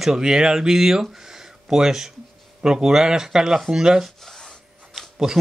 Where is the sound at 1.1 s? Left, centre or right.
Centre.